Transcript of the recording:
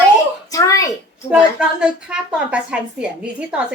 ใช่ถูก เรา ไหม เรานึกภาพตอนประชันเสียงดีที่ตอน